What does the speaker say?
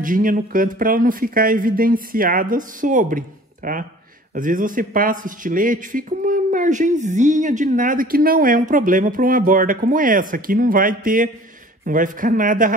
No canto para ela não ficar evidenciada sobre, tá? Às vezes você passa o estilete, fica uma margenzinha de nada, que não é um problema para uma borda como essa. Aqui não vai ter, não vai ficar nada.